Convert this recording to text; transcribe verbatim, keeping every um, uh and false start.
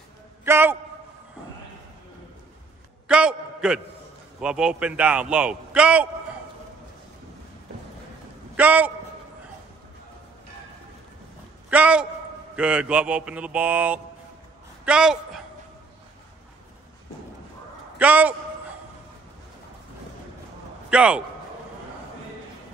Go. Go. Good. Glove open, down, low. Go. Go. Go. Good. Glove open to the ball. Go. Go. Go.